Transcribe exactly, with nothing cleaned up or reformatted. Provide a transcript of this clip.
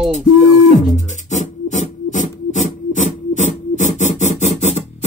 Little sections of it.